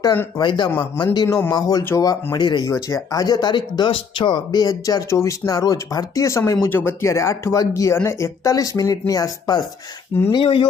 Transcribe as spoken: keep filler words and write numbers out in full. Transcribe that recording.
Cotton વાયદામાં મંદીનો માહોલ જોવા મળી રહ્યો છે. આજે તારીખ દસ છ બે હજાર ચોવીસના રોજ ભારતીય સમય મુજબ અત્યારે આઠ વાગ્યે અને એકતાલીસ મિનિટની આસપાસ ન્યૂયોર્ક.